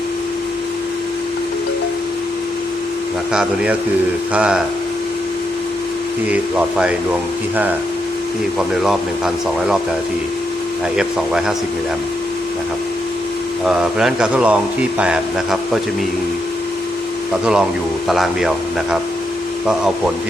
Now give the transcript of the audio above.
นะค่าตัวนี้ก็คือค่า ที่หลอดไฟดวงที่ 5 ที่ความเร็วรอบ 1,200 รอบต่อนาที IF 250 มิลลิแอมป์นะครับ เพราะฉะนั้นการทดลองที่ 8 นะครับ ก็จะมี การทดลองอยู่ตารางเดียวนะครับ ก็เอาผลที่